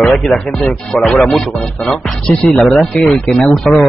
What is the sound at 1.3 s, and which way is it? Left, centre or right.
Speech, centre.